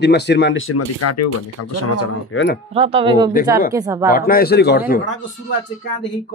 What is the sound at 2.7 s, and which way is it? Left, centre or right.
Speech, right.